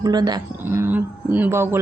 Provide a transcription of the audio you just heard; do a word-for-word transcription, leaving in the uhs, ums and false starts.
দেখ বগল।